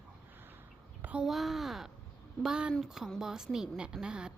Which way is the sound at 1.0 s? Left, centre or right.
Centre.